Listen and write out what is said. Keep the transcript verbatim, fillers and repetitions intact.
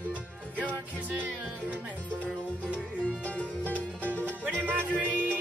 Your kisses were meant for me. But in my dreams.